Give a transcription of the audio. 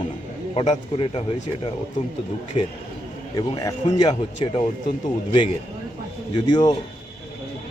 হঠাৎ করে এটা হয়েছে, এটা অত্যন্ত দুঃখের এবং এখন যা হচ্ছে এটা অত্যন্ত উদ্বেগের। যদিও।